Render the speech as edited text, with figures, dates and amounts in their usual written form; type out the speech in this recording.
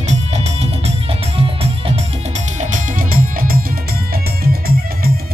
(no speech)